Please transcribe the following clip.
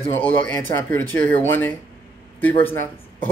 Doing O-Dog Anti-Imperial Chill here, one name, three personalities.